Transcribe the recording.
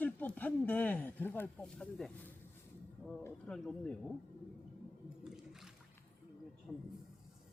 법한데, 들어갈 법한데, 들어갈 게 없네요. 이게 참.